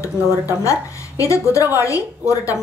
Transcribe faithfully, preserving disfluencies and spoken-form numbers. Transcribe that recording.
போட்டுக்குங்க ஒரு டம்ளர். இது குதிரவாளி ஒரு டம்ளர்.